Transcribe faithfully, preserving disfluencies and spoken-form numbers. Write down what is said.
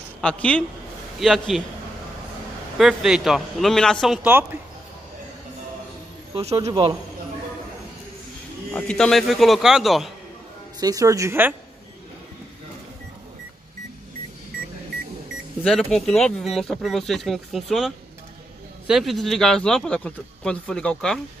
Aqui e aqui. Perfeito, ó. Iluminação top. Ficou show de bola. Aqui também foi colocado, ó, sensor de ré zero ponto nove, vou mostrar pra vocês como que funciona. Sempre desligar as lâmpadas quando, quando for ligar o carro.